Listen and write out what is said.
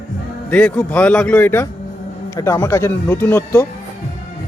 দেখে খুব ভালো লাগলো। এটা একটা আমার কাছে নতুনত্ব।